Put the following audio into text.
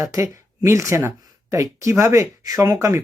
সাথে মিলছে না। তাই কিভাবে সমকামী?